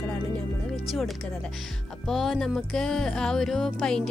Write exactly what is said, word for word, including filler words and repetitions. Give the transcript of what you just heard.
നമ്മൾ വെച്ച് കൊടുക്കുന്നത്. അപ്പോൾ നമുക്ക് ആ ഒരു പെയിൻറ്റ്.